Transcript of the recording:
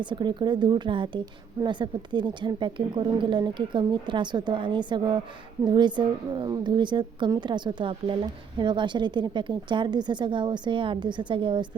सगळीकडे धूळ राहते. म्हणून अशा पद्धतीने छान पॅकिंग करून गेलं ना की कमी त्रास होतो आणि सगळं धुळीचं कमी त्रास होतो आपल्याला. हे बघा, अशा रीतीने पॅकिंग. 4 दिवसाचा गाव असो या 8 दिवसाचा गाव असतो.